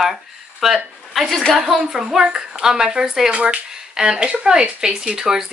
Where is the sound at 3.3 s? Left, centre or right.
Right.